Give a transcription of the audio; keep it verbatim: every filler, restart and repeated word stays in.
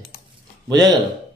বোঝা গেল?